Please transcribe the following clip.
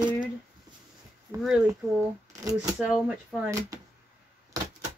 Really cool. It was so much fun.